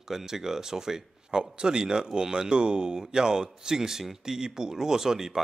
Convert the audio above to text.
跟这个收费。好，这里呢，我们就要进行第一步。如果说你把